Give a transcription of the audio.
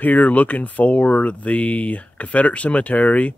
Here looking for the Confederate Cemetery.